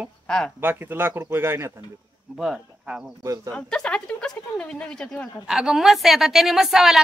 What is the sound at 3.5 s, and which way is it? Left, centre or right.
A woman's voice, centre.